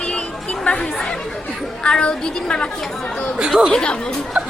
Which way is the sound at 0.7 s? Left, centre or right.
Left.